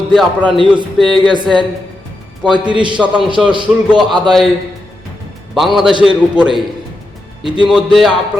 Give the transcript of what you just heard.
আপনারা নিউজ পেয়ে গেছেন, 35% শুল্ক আদায় বাংলাদেশের উপরে। ইতিমধ্যে আপনারা।